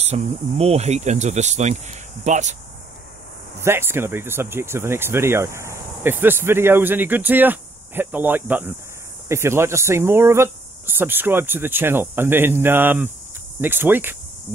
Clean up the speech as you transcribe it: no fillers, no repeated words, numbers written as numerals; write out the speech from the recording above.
Some more heat into this thing, but that's going to be the subject of the next video. If this video was any good to you, hit the like button. If you'd like to see more of it, subscribe to the channel. And then next week,